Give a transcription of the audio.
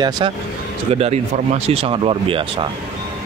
Biasa, sekedar informasi sangat luar biasa.